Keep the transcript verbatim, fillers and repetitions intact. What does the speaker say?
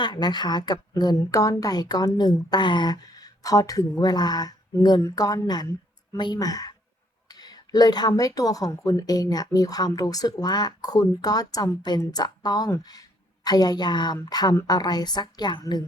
นะคะกับเงินก้อนใดก้อนหนึ่ง แต่พอถึงเวลาเงินก้อนนั้นไม่มา เลยทำให้ตัวของคุณเองเนี่ยมีความรู้สึกว่าคุณก็จำเป็นจะต้อง พยายามทำอะไรสักอย่างหนึ่ง